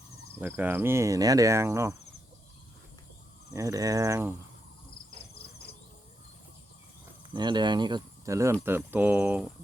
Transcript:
แล้วก็มีแหนแดงเนาะ แหนแดง แหนแดงนี่ก็จะเริ่มเติบโต